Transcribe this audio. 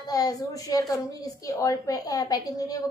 ज़रूर शेयर करूँगी। इसकी ऑल पैकिंग जो है वो।